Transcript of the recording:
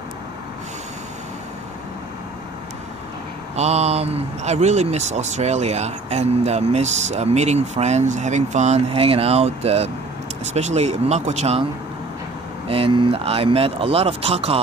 I really miss Australia and miss meeting friends, having fun, hanging out, especially Mako-chan. And I met a lot of Taka.